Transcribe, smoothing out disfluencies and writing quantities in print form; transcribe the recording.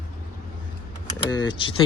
Çite.